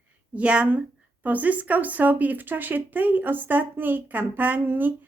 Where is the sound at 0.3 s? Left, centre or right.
Right.